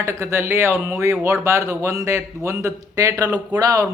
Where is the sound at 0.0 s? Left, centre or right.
Right.